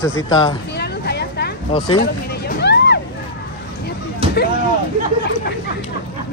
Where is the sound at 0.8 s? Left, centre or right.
Left.